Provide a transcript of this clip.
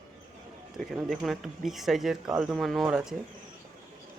তো এখানে দেখুন একটা বিগ সাইজের কালদমা নর আছে।